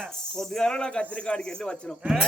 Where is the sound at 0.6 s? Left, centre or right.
Centre.